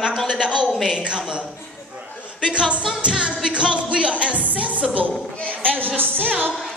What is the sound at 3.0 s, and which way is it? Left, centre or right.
Music, right.